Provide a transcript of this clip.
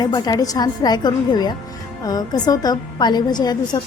बटाटे छान फ्राय करून घेऊया. कसं होतं, पालेभाज्या या दिवसात.